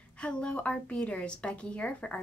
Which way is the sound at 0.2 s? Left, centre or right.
Centre.